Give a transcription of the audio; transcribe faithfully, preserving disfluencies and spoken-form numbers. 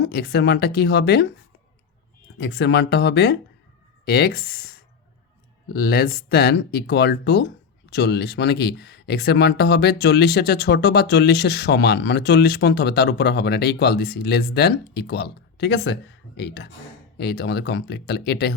এক্সের মানটা কি হবে? এক্সের মানটা হবে x less than equal to চল্লিশ। মানে কি, এক্সের মানটা হবে চল্লিশের চেয়ে ছোটো বা চল্লিশের সমান, মানে চল্লিশ পর্যন্ত হবে, তার উপরে হবে না। এটা ইকুয়াল দিছি, less than equal, ঠিক আছে? এইটা, এই তো আমাদের কমপ্লিট। তাহলে এটাই।